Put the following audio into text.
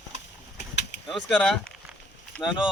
ನಮಸ್ಕಾರ, ನಾನು.